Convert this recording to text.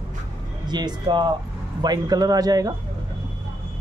ये इसका wine colour आ जाएगा।